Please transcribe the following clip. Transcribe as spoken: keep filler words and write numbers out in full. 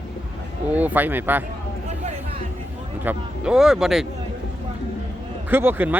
โอ้ไฟไหม้ป่า ครับโอ้ยบ่ได้ คือบ่ขึ้นมา